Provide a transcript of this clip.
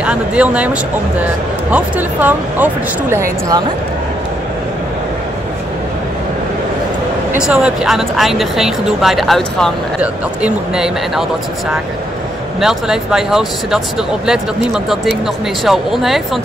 Aan de deelnemers om de hoofdtelefoon over de stoelen heen te hangen. En zo heb je aan het einde geen gedoe bij de uitgang dat in moet nemen en al dat soort zaken. Meld wel even bij je hosten zodat ze erop letten dat niemand dat ding nog meer zo om heeft. Want